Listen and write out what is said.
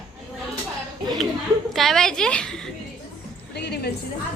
काय पाहिजे?